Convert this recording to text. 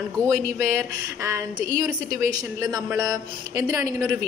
Go anywhere. And ഈ ഒരു സിറ്റുവേഷനിൽ നമ്മൾ എന്തിനാണ് ഇങ്ങനെ ഒരു